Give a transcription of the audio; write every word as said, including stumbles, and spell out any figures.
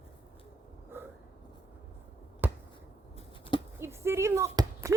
І все рівно.